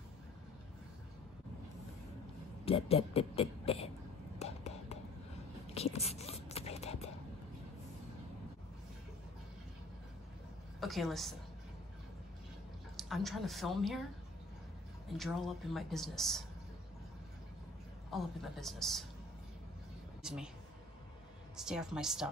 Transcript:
Blah, blah, blah, blah, blah. Can't. Okay, listen. I'm trying to film here, and you're all up in my business. All up in my business. Excuse me. Stay off my stuff.